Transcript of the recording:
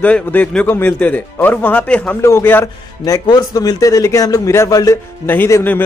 देखने को मिलते थे। और वहां पे हम लोगों को यार नेकोर्स तो मिलते थे, लेकिन हम लोग मिरर वर्ल्ड नहीं देखने